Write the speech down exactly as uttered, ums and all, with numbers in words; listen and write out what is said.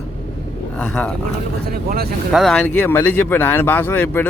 ఆహా. కాదు, ఆయనకి మళ్ళీ చెప్పాడు, ఆయన భాషలో చెప్పాడు.